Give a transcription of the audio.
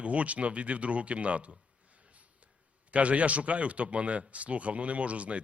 Гучно, іди в другу кімнату. Каже, я шукаю, хто б мене слухав, ну не можу знайти.